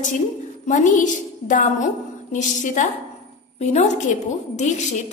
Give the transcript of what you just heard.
Sachin, Manish, Damu, Nishchita, Vinod Kepu, Dixit.